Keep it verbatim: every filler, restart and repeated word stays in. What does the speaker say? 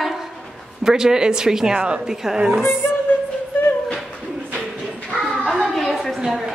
Bridget is freaking out because I'm the gayest person ever.